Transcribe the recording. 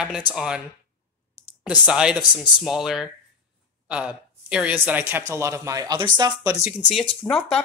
Cabinets on the side of some smaller areas that I kept a lot of my other stuff, but as you can see, it's not that